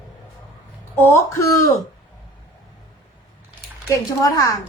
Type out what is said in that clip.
โอ๊คคือ เก่งเฉพาะทาง